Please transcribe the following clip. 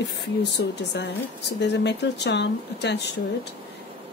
If you so desire. So there's a metal charm attached to it.